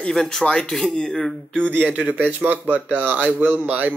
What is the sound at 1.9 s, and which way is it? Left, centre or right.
Speech, right.